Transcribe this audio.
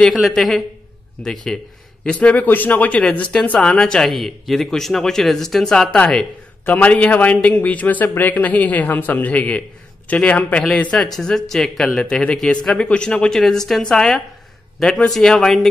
देख लेते हैं। देखिए इसमें भी कुछ ना कुछ रेजिस्टेंस आना चाहिए। यदि कुछ ना कुछ रेजिस्टेंस आता है तो हमारी यह वाइंडिंग बीच में से ब्रेक नहीं है, हम समझेंगे। चलिए हम पहले इसे अच्छे से चेक कर लेते हैं। देखिए इसका भी कुछ ना कुछ रेजिस्टेंस आया, that means यह वाइंडिंग।